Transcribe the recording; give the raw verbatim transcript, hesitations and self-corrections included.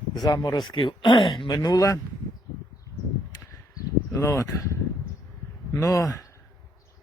Заморозків минула. Ну, от. Но.